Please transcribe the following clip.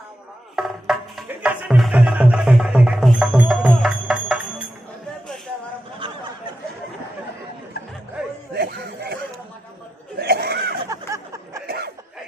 எங்கே சென்று விட்டார் என் அந்தரங்க காதலி?